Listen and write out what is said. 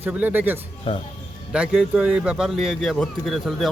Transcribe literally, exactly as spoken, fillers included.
বলে ডেকেছে। হ্যাঁ। ডাকেই তো এই ব্যাপার নিয়ে গিয়ে ভর্তি করেছিল। দিয়ে।